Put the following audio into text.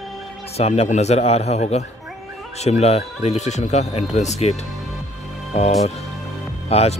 सामने आपको नज़र आ रहा होगा शिमला रेलवे स्टेशन का एंट्रेंस गेट। और आज।